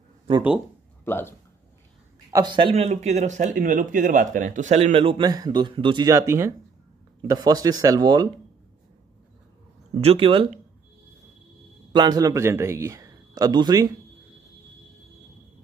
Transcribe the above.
Protoplasm. अब cell envelope की अगर बात करें तो सेल इन्वेलप में दो चीज़ें आती हैं। The first is cell wall, जो केवल प्लांट सेल में प्रेजेंट रहेगी, और दूसरी